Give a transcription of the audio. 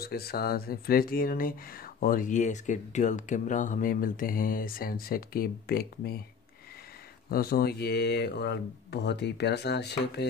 उसके साथ फ्लैश दिए इन्होंने और ये इसके ड्यूअल कैमरा हमें मिलते हैं इस हैंडसेट के बैक में। दोस्तों ये ओवरऑल बहुत ही प्यारा सा शेप है।